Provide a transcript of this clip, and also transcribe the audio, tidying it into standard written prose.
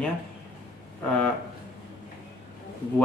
Gua.